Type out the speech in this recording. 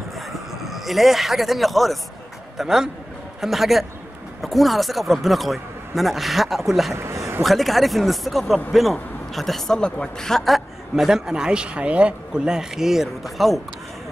يعني اله حاجة تانية خالص. تمام؟ اهم حاجة أكون على ثقة في ربنا قوية ان أنا أحقق كل حاجة، وخليك عارف ان الثقة في ربنا هتحصل لك وهتتحقق ما دام أنا عايش حياة كلها خير وتفوق.